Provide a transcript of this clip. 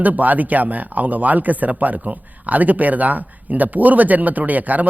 பாதிக்காமல் அவங்க வாழ்க்கை சிறப்பாக இருக்கும். அதுக்கு பேர் தான் இந்த பூர்வ ஜென்மத்தினுடைய கர்ம.